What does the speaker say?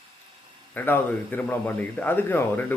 ரெண்டாவது திருமணம் பண்ணிக்கிட்டு அதுக்கும் 2